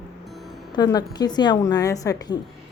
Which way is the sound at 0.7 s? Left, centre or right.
Centre.